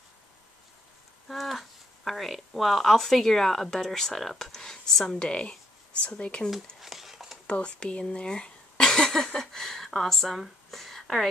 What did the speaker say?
Alright, well, I'll figure out a better setup someday so they can both be in there. Awesome. Alright.